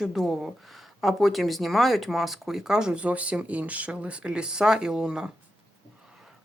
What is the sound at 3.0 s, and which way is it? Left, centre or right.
Speech, right.